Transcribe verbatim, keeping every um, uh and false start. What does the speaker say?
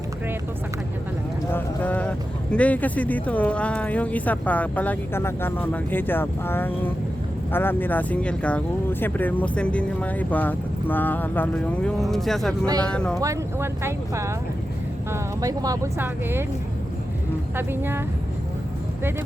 Sikreto sa kanya talaga. Da- da- hindi kasi dito, ah, yung isa pa, palagi ka nag ano, nag hijab, ang alam nila single ka. Kung siyempre Muslim din yung mga iba, ma, lalo yung yung sinasabi mo May na ano. one, one time pa, ah, may humabol sa akin. Mm. Sabi niya, pwede.